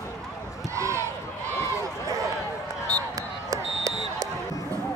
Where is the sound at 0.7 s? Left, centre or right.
Right.